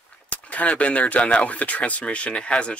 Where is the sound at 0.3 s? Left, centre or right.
Left.